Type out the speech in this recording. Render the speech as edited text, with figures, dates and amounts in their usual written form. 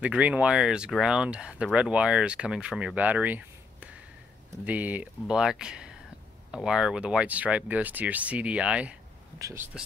The green wire is ground, the red wire is coming from your battery. The black wire with the white stripe goes to your CDI, which is the